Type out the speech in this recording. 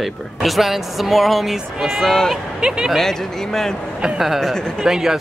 Paper. Just ran into some more homies. What's up? Imagine, Eman. Thank you guys.